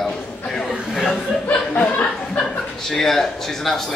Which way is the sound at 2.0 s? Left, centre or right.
Centre.